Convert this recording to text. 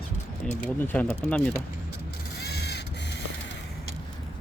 예, 모든 차량 다 끝납니다.